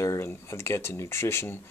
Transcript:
And get to nutrition.